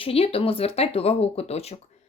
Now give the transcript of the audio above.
Чи ні, тому звертайте увагу у куточок.